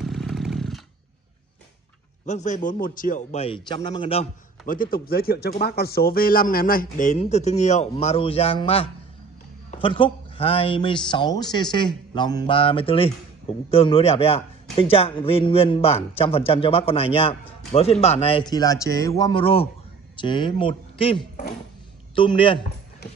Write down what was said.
Vâng, V4 1.750.000 đồng. Vâng, tiếp tục giới thiệu cho các bác con số V5 ngày hôm nay đến từ thương hiệu Maruyama. Phân khúc 26cc, lòng 34 ly, cũng tương đối đẹp đấy ạ. Tình trạng rin nguyên bản 100% cho bác con này nha. Với phiên bản này thì là chế Wamoro, chế một kim, tum niên.